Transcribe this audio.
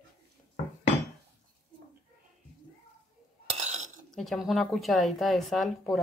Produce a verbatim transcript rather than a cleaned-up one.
Echamos una cucharadita de sal por